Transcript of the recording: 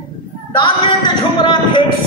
ݙانگیں تے جھمراں کھیݙسوں۔